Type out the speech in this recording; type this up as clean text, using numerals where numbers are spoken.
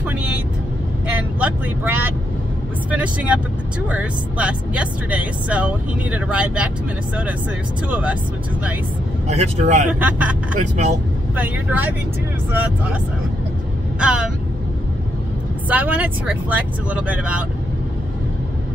28th, and luckily Brad was finishing up at the tours yesterday, so he needed a ride back to Minnesota, so there's two of us, which is nice. I hitched a ride. Thanks, Mel. But you're driving too, so that's awesome. So I wanted to reflect a little bit about